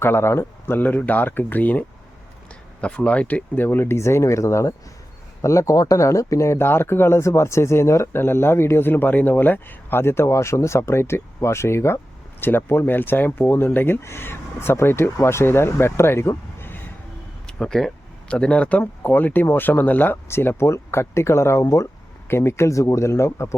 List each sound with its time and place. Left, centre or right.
0.0 s speech: left
0.8 s speech: left
2.8 s speech: centre; by 16.3 s left
16.6 s a sound: left
17.4 s speech: centre
18.8 s speech: left